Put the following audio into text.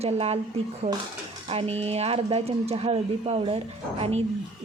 लाल तिखट आणि अर्धा चमचा हळदी पावडर आणि.